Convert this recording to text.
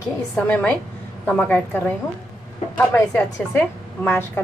इस समय मैं नमक ऐड कर रही हूँ। अब मैं इसे अच्छे से मैश कर।